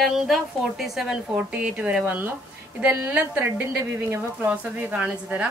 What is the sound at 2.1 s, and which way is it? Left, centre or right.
Speech, right.